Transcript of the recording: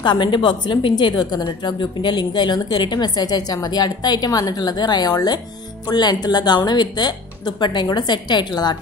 Comment ബോക്സിലും പിൻ ചെയ്ത് വെക്കുന്നുണ്ട് കേട്ടോ ഗ്രൂപ്പിന്റെ ലിങ്ക്. അതിലൊന്ന് കയറിയിട്ട് മെസ്സേജ് അയച്ചാൽ മതി. അടുത്ത ഐറ്റം വന്നിട്ടുള്ളത് റയോണിൽ ഫുൾ ലെങ്ത്തുള്ള ഗൗണ് വിത്ത് ദുപ്പട്ടയും കൂടെ സെറ്റ് ആയിട്ടുള്ളതാട്ടോ.